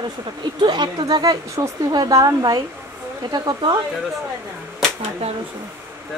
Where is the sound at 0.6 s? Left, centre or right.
Right.